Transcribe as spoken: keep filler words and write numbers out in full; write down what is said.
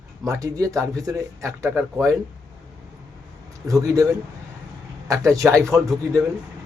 মাটি দিয়ে তার ভিতরে এক টাকার কয়েন ঢুকিয়ে দেবেন, একটা জায়ফল ঢুকিয়ে দেবেন।